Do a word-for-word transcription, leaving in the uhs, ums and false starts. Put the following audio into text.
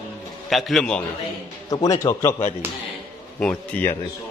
Gak gelem wong. Tukune jogrok berarti. Modiar.